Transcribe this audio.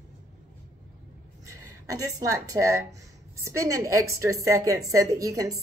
I just like to spend an extra second so that you can